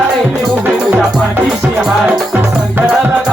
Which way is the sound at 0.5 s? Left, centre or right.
Centre.